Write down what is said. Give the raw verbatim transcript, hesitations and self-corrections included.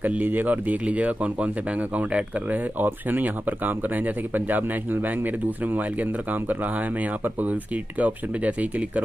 कर लीजिएगा और देख लीजिएगा कौन कौन से bank account add कर रहे हैं। ऑप्शन यहाँ पर काम कर रहे हैं, जैसे कि पंजाब नेशनल बैंक मेरे दूसरे मोबाइल के अंदर काम कर रहा है। मैं यहाँ पर प्रोसीड के ऑप्शन पे जैसे ही क्लिक करूँ।